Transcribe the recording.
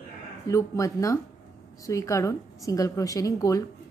लूपमधनं सुई काढून सिंगल क्रोशेनी गोल.